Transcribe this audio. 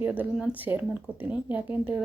ವಿಡಿಯೋದಲ್ಲಿ ನಾನು ಶೇರ್ ಮಾಡ್ಕೋತೀನಿ. ಯಾಕೆ ಅಂತ ಹೇಳಿದ್ರೆ.